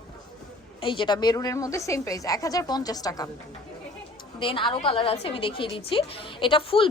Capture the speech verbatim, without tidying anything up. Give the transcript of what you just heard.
এই যেটা মেরুনের মধ্যে সেম প্রাইস এক হাজার পঞ্চাশ টাকা। দেন আরো কালার আছে, আমি দেখিয়ে দিচ্ছি। এটা ফুল।